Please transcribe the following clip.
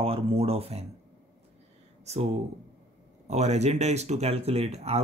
Power mod of n. So our agenda is to calculate.